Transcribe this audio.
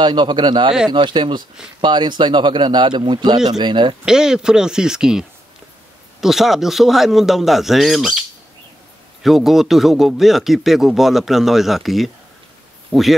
Em Nova Granada, que nós temos parentes lá em Nova Granada, muito lá também, né? Ei, Francisquinho, tu sabe, eu sou o Raimundão da Zema. Tu jogou bem aqui, pegou bola pra nós aqui. O G.